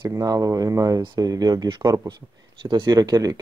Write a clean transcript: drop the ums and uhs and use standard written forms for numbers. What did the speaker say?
Signalų ima jisai vėlgi iš korpuso. Šitas yra keli.